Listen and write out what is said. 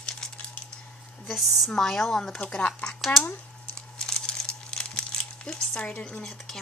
This smile on the polka dot background. Oops, sorry, I didn't mean to hit the camera.